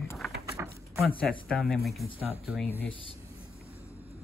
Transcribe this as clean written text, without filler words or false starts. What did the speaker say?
Once that's done, then we can start doing this.